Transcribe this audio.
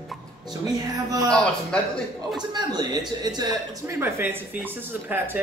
So we have Oh, it's a medley? Oh, it's a medley. It's made by Fancy Feast. This is a pate.